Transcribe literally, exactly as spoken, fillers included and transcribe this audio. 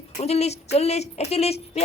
উনচল্লিশ, চল্লিশ, একচল্লিশ।